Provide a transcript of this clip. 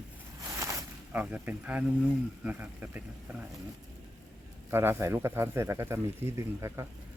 ออกจะเป็นผ้านุ่มๆนะครับ จะเป็นลักษณะอย่างนี้ พอเราใส่ลูกกระท้อนเสร็จแล้วก็จะมีที่ดึงแล้วก็